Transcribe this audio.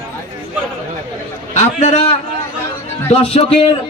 আপনারা দর্শকের।